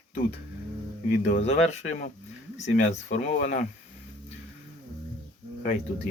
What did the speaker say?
Тут відео завершуємо. Сім'я сформована. Хай тут.